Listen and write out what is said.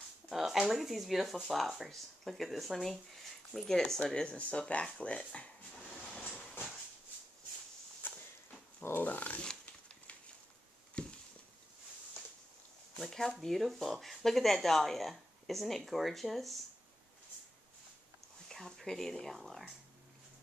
Oh, and look at these beautiful flowers. Look at this. Let me get it so it isn't so backlit. Hold on. Look how beautiful. Look at that dahlia. Isn't it gorgeous? Look how pretty they all are.